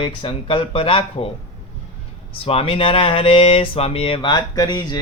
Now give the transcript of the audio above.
એક સંકલ્પ રાખવો. સ્વામિનારાયણ હરે. સ્વામીએ વાત કરી છે.